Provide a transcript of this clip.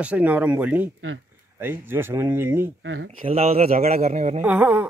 जस्तै नरम बोल्ने है, जोसँग मिल्ने, खेल्दा ओर्दा झगडा गर्ने।